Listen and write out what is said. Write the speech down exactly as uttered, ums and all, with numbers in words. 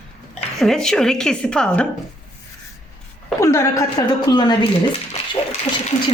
Evet, şöyle kesip aldım. Bunu da arakatlarda kullanabiliriz. Şöyle poşetin içine.